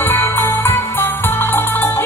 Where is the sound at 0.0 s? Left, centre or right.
Left.